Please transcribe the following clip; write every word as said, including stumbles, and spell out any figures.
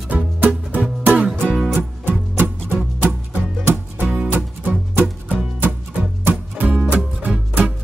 (no speech)